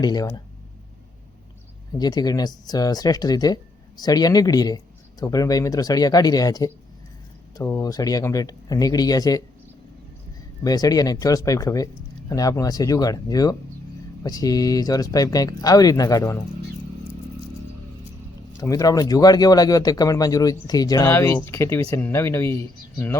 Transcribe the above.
લેવાના, જેથી કરીને શ્રેષ્ઠ રીતે સળિયા નીકળી રહે. તો પ્રવીણભાઈ મિત્રો સળિયા કાઢી રહ્યા છે. તો સળિયા કમ્પ્લીટ નીકળી ગયા છે. બે સળિયા અને એક ચોરસ પાઇપ ખપે અને આપણું આ છે જુગાડ, જોયો. પછી ચોરસ પાઇપ કંઈક આવી રીતના કાઢવાનું. તો મિત્રો, આપણો જુગાડ કેવો લાગ્યો તે કમેન્ટમાં જરૂરથી જણાવજો. આવી ખેતી વિશે નવી નવી.